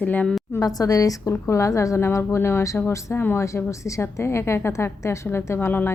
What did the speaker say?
বাচ্চাদের স্কুল খোলা, যার জন্য আমার বোনেও এসে পড়ছে, আমিও এসে পড়ছি সাথে। একা একা থাকতে আসলে তো ভালো লাগে।